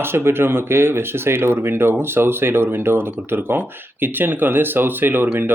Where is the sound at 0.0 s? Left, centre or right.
Right.